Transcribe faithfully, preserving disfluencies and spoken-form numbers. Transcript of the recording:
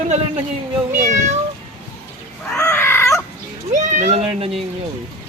Na-learn na niya yung meow meow. Nalalearn na niya yung meow eh.